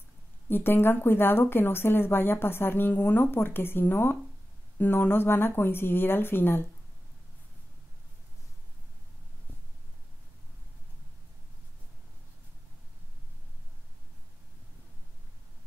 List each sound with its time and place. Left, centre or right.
0.5 s speech: left